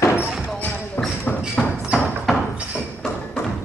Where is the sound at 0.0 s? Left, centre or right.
Left.